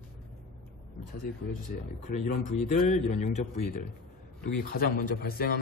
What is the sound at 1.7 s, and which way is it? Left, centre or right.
Speech, left.